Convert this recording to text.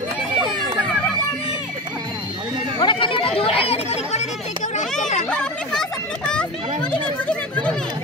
ওরা খালি ওটা ধরে এদিক ওদিক করে দিচ্ছে, কেউ রাখছে না।